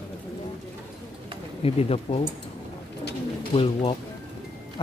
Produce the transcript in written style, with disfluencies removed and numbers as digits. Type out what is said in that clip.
Maybe the Pope will walk.